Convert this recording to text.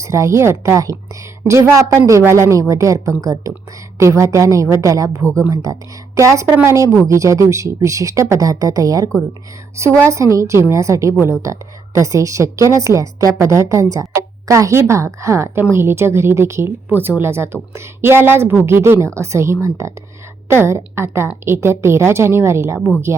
दुसराही अर्थ आहे. जेव्हा आपण देवाला नैवेद्य अर्पण करतो तेव्हा त्या नैवेद्याला भोग म्हणतात. त्याचप्रमाणे भोगीच्या दिवशी विशिष्ट पदार्थ तयार करून सुवासिनी जेवणासाठी बोलवतात. तसेच शक्य नसल्यास त्या पदार्थांचा काही भाग हा त्या महिलेच्या घरी देखील पोचवला जातो. यालाच भोगी देणं असंही म्हणतात. तर आता येत्या 13 जानेवारीला भोगी.